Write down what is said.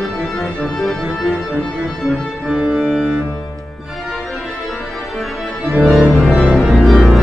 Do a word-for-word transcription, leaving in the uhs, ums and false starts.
(no speech)